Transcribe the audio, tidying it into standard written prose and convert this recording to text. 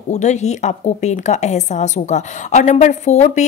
उधर ही आपको पेन का एहसास होगा। और नंबर 4 पे